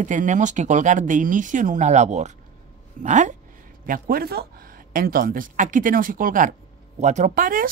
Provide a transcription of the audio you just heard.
Tenemos que colgar de inicio en una labor, ¿vale? ¿De acuerdo? Entonces, aquí tenemos que colgar 4 pares.